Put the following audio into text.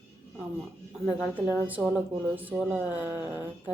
ஆமாம், அந்த காலத்தில் சோளக்கூழ், சோள.